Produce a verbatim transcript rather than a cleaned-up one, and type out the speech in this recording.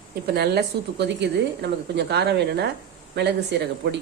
இப்போ நல்லா சூப்பு கொதிக்குது. நமக்கு கொஞ்சம் காரம் வேணும்னா மிளகு சீரக பொடி.